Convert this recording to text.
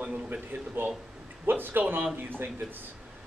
A little bit to hit the ball. What's going on, do you think, that's